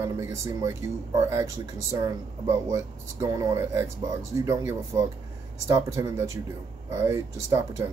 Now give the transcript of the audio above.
To make it seem like you are actually concerned about what's going on at Xbox. You don't give a fuck. Stop pretending that you do. Alright? Just stop pretending.